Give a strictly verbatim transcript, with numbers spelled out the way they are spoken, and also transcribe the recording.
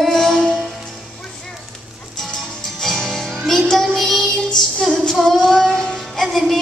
Meet the needs for the poor and the